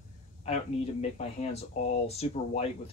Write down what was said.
I don't need to make my hands all super white with